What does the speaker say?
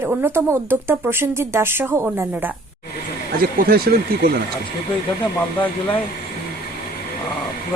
অন্যতম উদ্যোক্তা প্রসেনজিৎ দাস সহ অন্যান্যরা। আজকে কোথায় ছিলেন, কি করলেন আজকে? আজকে তো এখানে মালদা জেলায়।